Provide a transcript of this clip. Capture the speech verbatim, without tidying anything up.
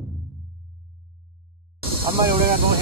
あんまり俺がこの